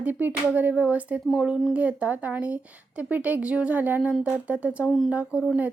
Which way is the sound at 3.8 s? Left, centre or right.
Right.